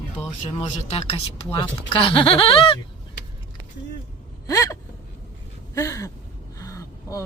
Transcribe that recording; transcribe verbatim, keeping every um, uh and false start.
Boże, może to jakaś pułapka. Chodzi?